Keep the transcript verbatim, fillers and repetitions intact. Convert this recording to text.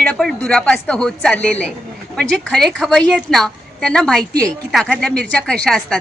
पण दुरापास्त होत चाललेलं आहे. पण जे खरे खवय्ये आहेत ना, त्यांना माहिती आहे की ताकातल्या मिरच्या कशा असतात.